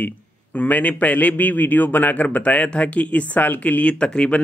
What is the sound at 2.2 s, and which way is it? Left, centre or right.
A man's voice, left.